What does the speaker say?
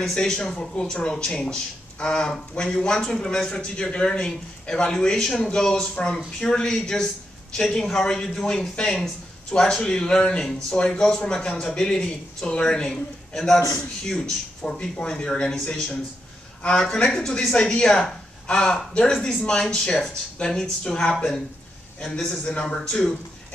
Organization for cultural change. When you want to implement strategic learning, evaluation goes from purely just checking how are you doing things to actually learning. So it goes from accountability to learning, and that's huge for people in the organizations. Connected to this idea, there is this mind shift that needs to happen, and this is the number 2.